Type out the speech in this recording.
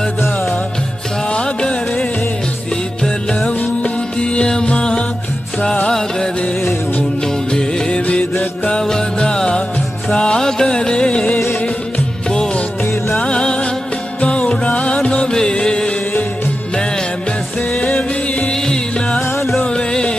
සාගරේ සීතල වූ දිය මහ සාගරේ උණු වේවිද කවදා සාගරේ කෝකිලා කවුඩා නොවේ නෑ මැසේ වීලා ලොවේ.